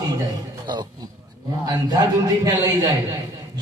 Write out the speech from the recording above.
જાય, અંધાધૂંધી ફેલાઈ જાય.